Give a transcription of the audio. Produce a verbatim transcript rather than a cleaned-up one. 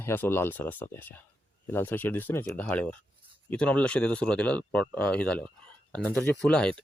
हे असं लालसर असतात अशा. हे लालसर शेड दिसतो ना याच्या डहाळेवर, इथून आपलं लक्षात येतं सुरुवातीला प्लॉट हे झाल्यावर. आणि नंतर जे फुलं आहेत.